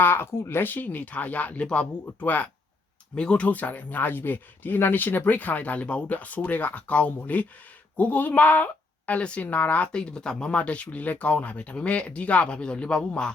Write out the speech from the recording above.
အခုလက်ရှိအနေထားရလီဗာပူးအတွက်မေးခွန်းထုတ်စရာတွေအများကြီးပဲ။ဒီ international break ခံလိုက်တာလီဗာပူးအတွက်အဆိုးတွေကအကောင်းပေါ့လေ။ကိုကိုသမားအလစ်စင်နာရာတိတ်မတမမတက်ရှူလီလည်းကောင်းတာပဲ။ဒါပေမဲ့အဓိကဘာဖြစ်ဆိုလီဗာပူးမှာ